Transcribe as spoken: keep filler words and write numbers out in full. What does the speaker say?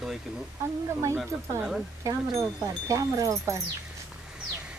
வைக்கணும். அங்கே மைக்கு பாரு, கேமராவை பாரு, கேமராவை பாரு.